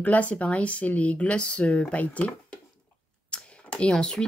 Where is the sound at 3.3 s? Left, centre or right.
Centre.